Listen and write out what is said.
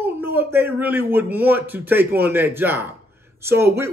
Don't know if they really would want to take on that job. So